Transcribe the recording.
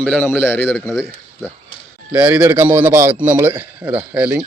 നമ്മൾ ലെയർ ചെയ്തെടുക്കുന്നത്. ഇതാ ലെയർ ചെയ്തെടുക്കാൻ പോകുന്ന ഭാഗത്ത് നമ്മൾ ഇതാ ഇലയും.